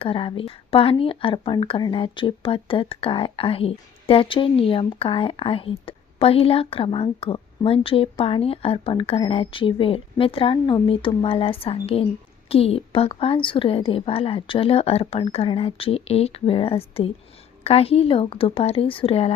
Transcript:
करावे? पाणी अर्पण करण्याची पद्धत काय आहे? त्याचे नियम काय आहेत? पहिला क्रमांक म्हणजे पाणी अर्पण करण्याची वेळ. मित्रांनो, मी तुम्हाला सांगेन की भगवान सूर्यदेवाला जल अर्पण करण्याची एक वेळ असते. काही लोक दुपारी सूर्याला